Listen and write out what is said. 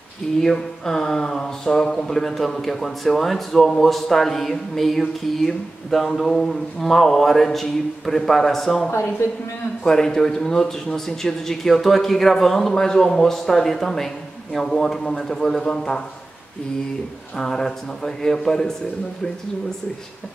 E só complementando o que aconteceu antes, o almoço está ali meio que dando uma hora de preparação. 48 minutos. 48 minutos, no sentido de que eu tô aqui gravando, mas o almoço está ali também. Em algum outro momento eu vou levantar e a Ratna vai reaparecer na frente de vocês.